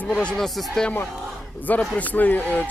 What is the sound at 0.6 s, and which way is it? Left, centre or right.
Speech, centre.